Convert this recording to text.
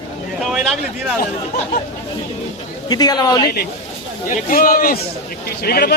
सवय लागली 3000. किती गेला माऊली? इकडे.